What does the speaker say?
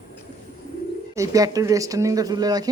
এই পেয়ারটার স্ট্যান্ডিংটা তুলে রাখি।